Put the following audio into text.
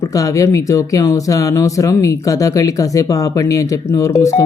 కావ్య మీ జోక్యం అనవసరం, మీ కథాకళి కాసేపు ఆపండి అని చెప్పి నోరు మూసుకో.